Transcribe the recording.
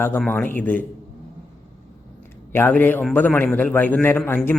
തടാകമാണ് ഇത്. രാവിലെ 9 മണി മുതൽ വൈകുന്നേരം 5.